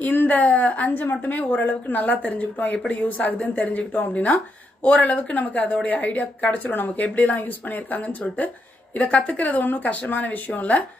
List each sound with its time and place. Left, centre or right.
0.0 s speech: left